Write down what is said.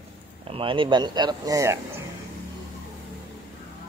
Sama ini ban serepnya ya.